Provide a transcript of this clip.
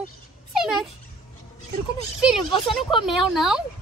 Sim. Mac. Quero comer. Filho, você não comeu, não?